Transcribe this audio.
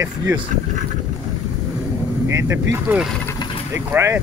Years. And the people, they cried.